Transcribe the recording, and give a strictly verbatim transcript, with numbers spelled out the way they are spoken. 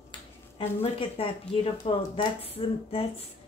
And look at that beautiful, that's, the, that's.